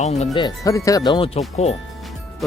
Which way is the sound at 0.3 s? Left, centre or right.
Centre.